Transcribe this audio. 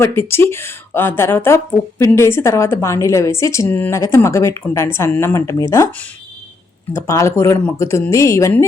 పట్టించి తర్వాత ఉప్పు పిండేసి తర్వాత బాండీలో వేసి చిన్నగా అయితే మగ్గబెట్టుకుంటాను సన్న మంట మీద. ఇంకా పాలకూర కూడా మగ్గుతుంది. ఇవన్నీ.